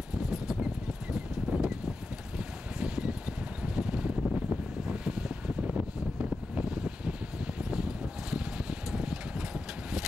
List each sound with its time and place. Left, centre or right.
0.3 s a sound: centre
1.1 s clip-clop: centre
2.3 s vehicle: centre
4.2 s wind: centre
4.8 s wind noise: centre
6.5 s a sound: centre